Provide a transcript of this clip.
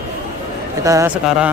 Kita sekarang